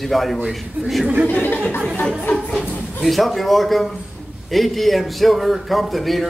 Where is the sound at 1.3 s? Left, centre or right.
Left.